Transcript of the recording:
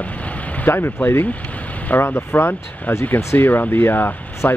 Diamond plating around the front, as you can see around the side.